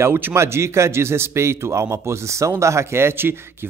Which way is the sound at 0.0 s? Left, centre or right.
Right.